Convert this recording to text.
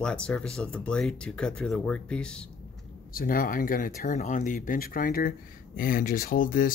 Flat surface of the blade to cut through the workpiece. So now I'm going to turn on the bench grinder and just hold this.